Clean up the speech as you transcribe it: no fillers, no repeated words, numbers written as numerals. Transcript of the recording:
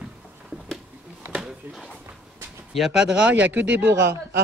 Y a pas de rat, y a que Déborah.